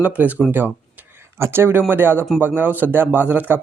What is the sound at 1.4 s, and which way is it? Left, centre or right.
Speech, right.